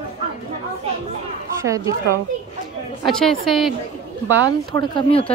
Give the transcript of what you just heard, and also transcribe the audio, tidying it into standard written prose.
शायद दिख रहा हो। अच्छा, इससे बाल थोड़े कम ही होता।